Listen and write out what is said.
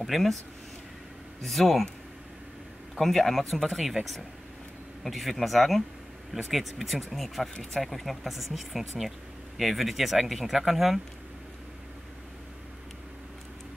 Problem ist. So, kommen wir einmal zum Batteriewechsel. Und ich würde mal sagen, los geht's. Beziehungsweise, nee, Quatsch, ich zeige euch noch, dass es nicht funktioniert. Ja, ihr würdet jetzt eigentlich ein Klackern hören.